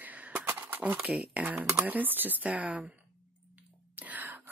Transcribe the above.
Okay, and that is just a